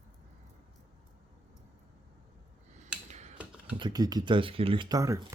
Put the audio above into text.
Отакий китайський ліхтарик.